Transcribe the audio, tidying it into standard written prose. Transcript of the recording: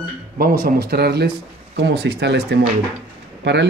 Vamos a mostrarles cómo se instala este módulo. Para el